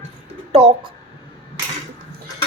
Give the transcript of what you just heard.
Talk.